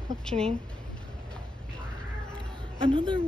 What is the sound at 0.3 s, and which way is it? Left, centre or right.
Speech, right.